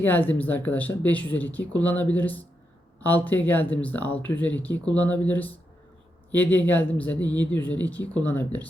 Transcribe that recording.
Geldiğimizde arkadaşlar 5 üzeri 2 kullanabiliriz. 6'ya geldiğimizde 6 üzeri 2'yi kullanabiliriz. 7'ye geldiğimizde de 7 üzeri 2'yi kullanabiliriz.